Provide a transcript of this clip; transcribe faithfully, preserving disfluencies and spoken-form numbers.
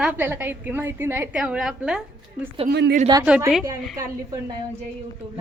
आपल्याला काही इतकी माहिती नाही, त्यामुळे आपलं नुसतं मंदिर दाखवते. आम्ही काढली पण नाही, म्हणजे युट्यूबला.